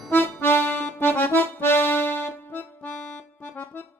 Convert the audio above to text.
(no speech)